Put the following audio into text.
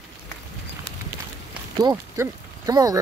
Come on, come on,